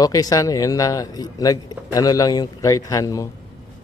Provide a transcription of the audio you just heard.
Okay sana yun na ano lang yung right hand mo.